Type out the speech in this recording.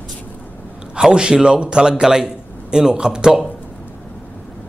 Hawshii loogu talagalay inuu qabto.